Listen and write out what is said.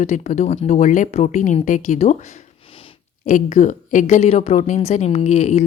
ತಿನ್ಬೋದು. ಒಂದು ಒಳ್ಳೆ ಪ್ರೋಟೀನ್ ಇಂಟೇಕ್ ಇದು. ಎಗ್ಗಲ್ಲಿರೋ ಪ್ರೋಟೀನ್ಸೇ ನಿಮಗೆ ಇಲ್ಲಿ.